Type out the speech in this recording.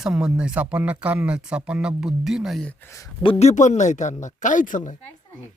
संबंध नाही. सापांना कान नाहीत, सापांना बुद्धी नाही आहे, बुद्धी पण नाही त्यांना, काहीच नाही.